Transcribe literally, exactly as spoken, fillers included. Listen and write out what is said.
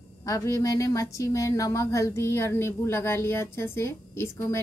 अभी मैंने मच्छी में नमक, हल्दी और नींबू लगा लिया अच्छे से। इसको मैं।